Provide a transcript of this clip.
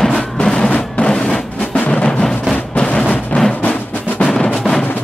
(no speech)